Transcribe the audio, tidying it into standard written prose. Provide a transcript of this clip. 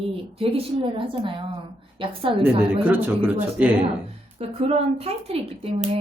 되게 신뢰를 하잖아요. 약사, 의사 네네네. 그렇죠, 뭐 이런 거 되게 그렇죠. 좋아하시잖아요. 예. 그러니까 그런 타이틀이 있기 때문에.